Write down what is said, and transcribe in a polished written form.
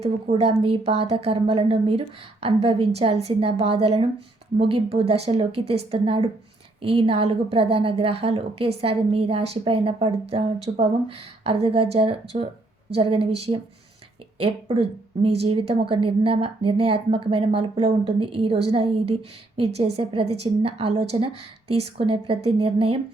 కూడా మీ పాత కర్మలను, మీరు అనుభవించాల్సిన బాధలను ముగింపు దశలోకి తెస్తున్నాడు. ఈ నాలుగు ప్రధాన గ్రహాలు ఒకేసారి మీ రాశిపైన చూపడం అరుదుగా జరగని విషయం. ఎప్పుడు మీ జీవితం ఒక నిర్ణయాత్మకమైన మలుపులో ఉంటుంది. ఈ రోజున ఇది మీరు చేసే ప్రతి చిన్న ఆలోచన, తీసుకునే ప్రతి నిర్ణయం.